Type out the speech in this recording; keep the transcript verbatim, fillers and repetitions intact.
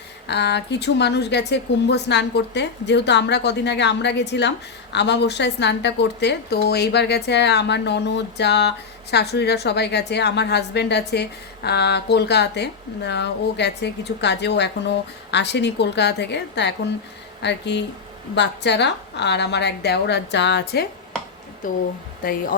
কিছু মানুষ গেছে কুম্ভ স্নান করতে, যেহেতু আমরা কদিন আগে আমরা গেছিলাম আমাবস্যায় স্নানটা করতে, তো এইবার গেছে আমার ননদ, যা শাশুড়িরা সবাই গেছে। আমার হাজব্যান্ড আছে কলকাতাতে, ও গেছে কিছু কাজে, ও এখনও আসেনি কলকাতা থেকে। তা এখন আর কি বাচ্চারা আর আমার এক দেওর আর যা আছে, তো তাই।